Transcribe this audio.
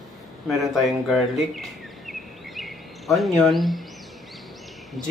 Meron tayong garlic, onion,